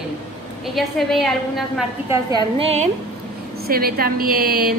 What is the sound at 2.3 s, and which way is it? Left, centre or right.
A woman's voice, centre.